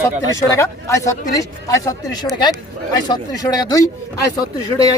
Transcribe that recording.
3600 টাকা, I 36, I 3600 টাকা এক, আই 3600 টাকা দুই, আই 3600 টাকা।